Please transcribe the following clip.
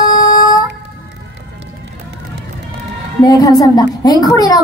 네, 감사합니다. 앵콜이라고.